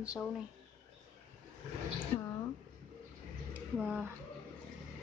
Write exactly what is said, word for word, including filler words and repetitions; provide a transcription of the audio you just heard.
Sâu này. Đó. Và.